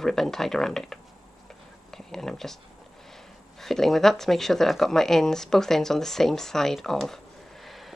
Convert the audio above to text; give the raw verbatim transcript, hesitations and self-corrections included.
Ribbon tied around it. Okay, and I'm just fiddling with that to make sure that I've got my ends, both ends on the same side of.